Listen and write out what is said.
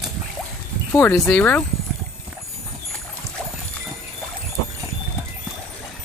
4-0.